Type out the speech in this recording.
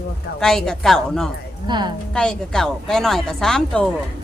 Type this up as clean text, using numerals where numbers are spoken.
ไก่กับเก่าเนาะ ค่ะ ไก่กับเก่าไก่น้อยกับสามตัว